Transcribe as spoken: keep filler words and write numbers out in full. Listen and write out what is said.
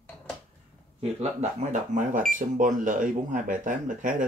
Việc lắp đặt máy đọc mã vạch Simpol L I bốn hai bảy tám là khá đơn.